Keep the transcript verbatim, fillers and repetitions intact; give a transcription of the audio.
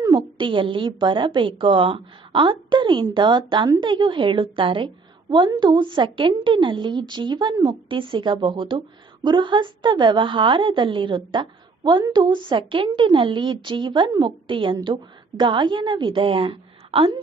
ಮುಕ್ತಿಯಲ್ಲಿ ಬರಬೇಕು. ಆದ್ದರಿಂದ ತಂದೆಯು ಹೇಳುತ್ತಾರೆ, ಒಂದು ಸೆಕೆಂಡಿನಲ್ಲಿ ಜೀವನ್ಮುಕ್ತಿ ಸಿಗಬಹುದು. ಗೃಹಸ್ಥ ವ್ಯವಹಾರದಲ್ಲಿರುತ್ತಾ ಒಂದು ಸೆಕೆಂಡಿನಲ್ಲಿ ಜೀವನ್ಮುಕ್ತಿ ಎಂದು ಗಾಯನವಿದೆ.